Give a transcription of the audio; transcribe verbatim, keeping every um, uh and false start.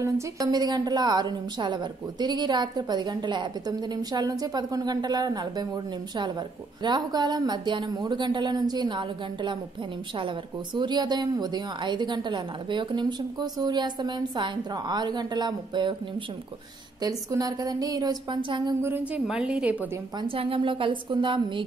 నుంచి తొమ్మిది గంటల ఆరు నిమిషాల వరకు. తిరిగి రాత్రి పది గంటల యాభై తొమ్మిది నిమిషాల నుంచి పదకొండు గంటల నలభై మూడు నిమిషాల వరకు. రాహుకాలం మధ్యాహ్నం మూడు గంటల నుంచి నాలుగు గంటల ముప్పై నిమిషాల వరకు. సూర్యోదయం ఉదయం ఐదు గంటల నలభై ఒక నిమిషంకు, సూర్యాస్తమయం సాయంత్రం ఆరు గంటల ముప్పై ఒక నిమిషంకు. తెలుసుకున్నారు కదండి ఈరోజు పంచాంగం గురించి. మళ్ళీ రేపు ఉదయం పంచాంగంలో కలుసుకుందాం. మీ